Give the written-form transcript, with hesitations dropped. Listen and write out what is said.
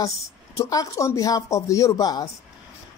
To act on behalf of the Yorubas.